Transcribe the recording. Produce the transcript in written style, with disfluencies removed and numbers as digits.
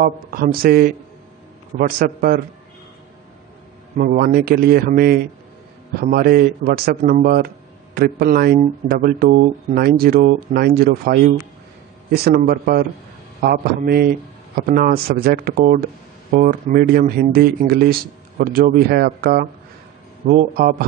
आप हमसे व्हाट्सएप पर मंगवाने के लिए हमें हमारे व्हाट्सएप नंबर 9992290905 इस नंबर पर आप हमें अपना सब्जेक्ट कोड और मीडियम हिंदी, इंग्लिश और जो भी है आपका वो आप।